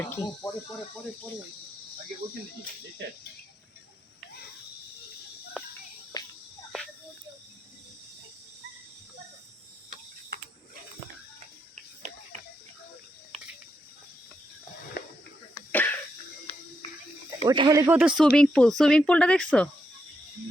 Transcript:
কি। ওটা হলে কত swimming pool, swimming পুলটা দেখছো?